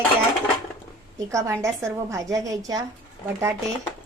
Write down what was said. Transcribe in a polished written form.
एका भांड्यात सर्व भाज्या घ्यायच्या, बटाटे.